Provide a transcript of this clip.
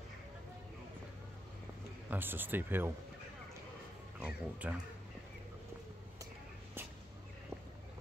That's a steep hill. Gotta walk down.